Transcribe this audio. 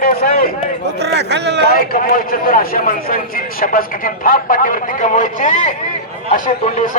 काय कमवायचं तर अशा माणसांची शबासकीची थाप पाठीवरती कमवायची असे तोंडे.